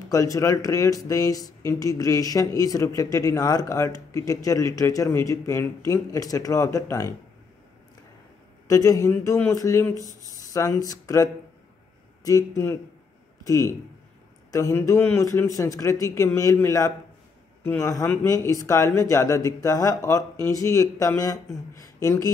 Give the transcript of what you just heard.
Cultural traits. This integration is reflected in art, architecture, literature, music, painting, etcetera of the time. तो जो हिंदू मुस्लिम संस्कृति थी, तो हिंदू मुस्लिम संस्कृति के मेल मिलाप हमें इस काल में ज़्यादा दिखता है और इसी एकता में इनकी।